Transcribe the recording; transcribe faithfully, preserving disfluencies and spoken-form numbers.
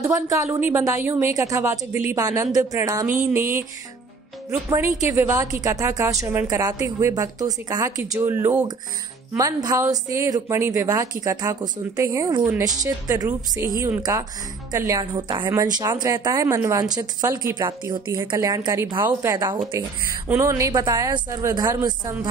Madhuban colony Badaun में कथावाचक दिलीप आनंद प्रणामी ने रुक्मणी के विवाह की कथा का श्रवण कराते हुए भक्तों से कहा कि जो लोग मन भाव से रुक्मणी विवाह की कथा को सुनते हैं वो निश्चित रूप से ही उनका कल्याण होता है, मन शांत रहता है, मनवांछित फल की प्राप्ति होती है, कल्याणकारी भाव पैदा होते हैं। उन्होंने बताया सर्वधर्म समभाव।